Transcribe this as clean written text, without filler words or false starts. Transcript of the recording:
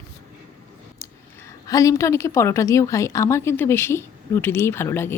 হালিমটা অনেকে পরোটা দিয়েও খায়, আমার কিন্তু বেশি রুটি দিয়েই ভালো লাগে।